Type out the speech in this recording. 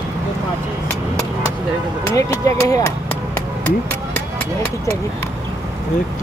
ये ठीक जगह है यार। ये ठीक जगह। एक।